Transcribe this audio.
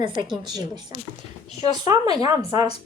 Закінчилося. Що саме, я вам зараз.